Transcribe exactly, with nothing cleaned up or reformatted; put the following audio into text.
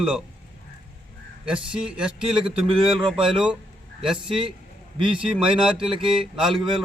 SC ఎస్టీలకి తొమ్మిది వేల రూపాయలు, ఎస్సీ బీసీ మైనార్టీలకి నాలుగు వేల.